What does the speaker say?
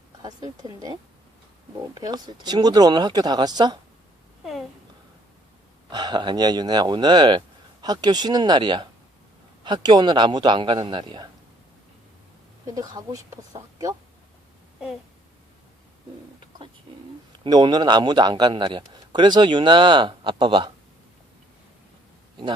갔을 텐데. 뭐 배웠을 텐데. 친구들 오늘 학교 다 갔어? 응. 아, 아니야, 유나야. 오늘 학교 쉬는 날이야. 학교 오늘 아무도 안 가는 날이야. 근데 가고 싶었어, 학교? 응. 어떡하지? 근데 오늘은 아무도 안 가는 날이야. 그래서 유나, 아빠 봐. 유나.